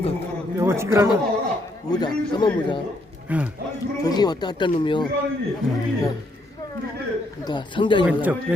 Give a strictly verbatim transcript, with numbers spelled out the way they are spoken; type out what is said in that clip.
요거 찍으라고. 모자, 까만 모자. 응. 정신이 왔다 갔다 놈이요. 그러니까 상당히 왼쪽.